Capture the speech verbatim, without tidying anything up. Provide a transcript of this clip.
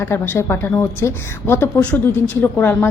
ঢাকার বাসায় পাঠানো হচ্ছে। গত পরশু দুই দিন ছিল কোরাল মাছ।